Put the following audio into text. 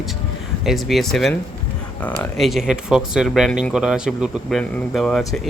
SBA 7। আর এই যে হেডফক্সের branding করা আছে, ব্লুটুথ ব্র্যান্ডিং দেওয়া আছে।